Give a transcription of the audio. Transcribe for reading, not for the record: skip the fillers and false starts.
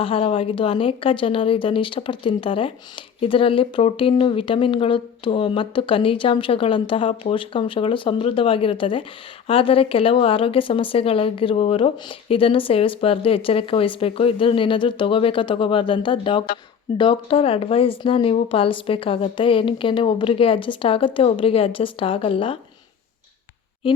ಆಹಾರವಾಗಿದ್ದು ಅನೇಕ ಜನರು ಇದನ್ನು ಇಷ್ಟಪಟ್ಟು ತಿಂತಾರೆ. ಇದರಲ್ಲಿ ಪ್ರೋಟೀನು, ವಿಟಮಿನ್ಗಳು ಮತ್ತು ಖನಿಜಾಂಶಗಳಂತಹ ಪೋಷಕಾಂಶಗಳು ಸಮೃದ್ಧವಾಗಿರುತ್ತದೆ. ಆದರೆ ಕೆಲವು ಆರೋಗ್ಯ ಸಮಸ್ಯೆಗಳಾಗಿರುವವರು ಇದನ್ನು ಸೇವಿಸಬಾರ್ದು, ಎಚ್ಚರಿಕೆ ವಹಿಸಬೇಕು. ಇದನ್ನೇನಾದರೂ ತಗೋಬೇಕಾ ತಗೋಬಾರ್ದು ಅಂತ ಡಾಕ್ಟರ್ ಅಡ್ವೈಸ್ನ ನೀವು ಪಾಲಿಸಬೇಕಾಗತ್ತೆ. ಏನಕ್ಕೆ ಅಂದರೆ ಒಬ್ಬರಿಗೆ ಅಡ್ಜಸ್ಟ್ ಆಗುತ್ತೆ, ಒಬ್ಬರಿಗೆ ಅಡ್ಜಸ್ಟ್ ಆಗಲ್ಲ.